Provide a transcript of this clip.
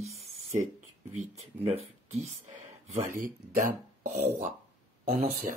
7, 8, 9, 10, valet, dame, roi. On en sert.